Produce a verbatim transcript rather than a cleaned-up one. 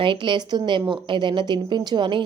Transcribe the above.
Night లేస్తుందేమో, ఏదైనా తినిపించు అని.